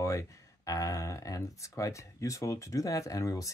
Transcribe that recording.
And it's quite useful to do that, and we will see.